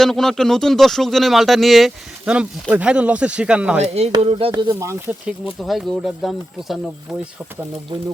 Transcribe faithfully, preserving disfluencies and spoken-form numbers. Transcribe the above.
যেন কোনো একটা নতুন দর্শক যেন এই মালটা নিয়ে যেন ওই ভাই যেন লসের শিকার না হয়। এই গরুটা যদি মাংস ঠিক মতো হয়, গরুটার দাম পঁচানব্বই, সপ্তানব্বই।